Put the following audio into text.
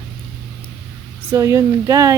So yun guys.